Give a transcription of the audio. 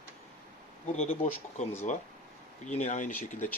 Burada da boş kukamız var. Yine aynı şekilde.